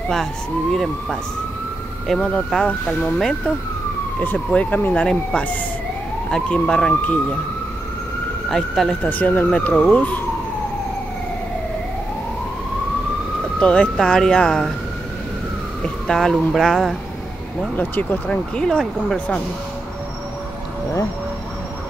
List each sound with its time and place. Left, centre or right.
0.1 s speech: centre
2.0 s speech: centre
4.5 s speech: left
6.3 s speech: centre
6.9 s speech: left
8.5 s speech: centre
9.0 s speech: left
13.6 s speech: centre
15.8 s speech: centre
17.7 s speech: left
18.3 s speech: centre